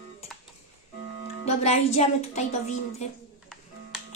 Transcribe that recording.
Dobra, idziemy tutaj do windy.